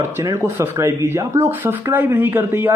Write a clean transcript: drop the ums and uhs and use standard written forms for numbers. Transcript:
Channel को subscribe कीजिए। आप लोग सब्सक्राइब नहीं करते यार।